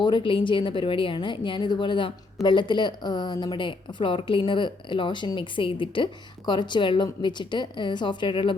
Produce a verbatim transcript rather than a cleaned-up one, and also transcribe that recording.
Clean ചെയ്യുന്ന പരിപാടിയാണ്. ഞാനിതുപോലെ ദാ വെള്ളത്തിൽ നമ്മുടെ floor cleaner lotion mix ചെയ്തിട്ട് കുറച്ച് വെള്ളം വെച്ചിട്ട് സോഫ്റ്റ് ആയിട്ടുള്ള.